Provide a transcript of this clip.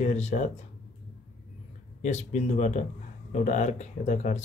साथ यस बिन्दुबाट एउटा आर्क यता काट्छौँ।